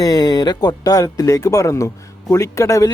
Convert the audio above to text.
നേരെ കൊട്ടാരത്തിലേക്ക് പറന്നു. കുളിക്കടവിൽ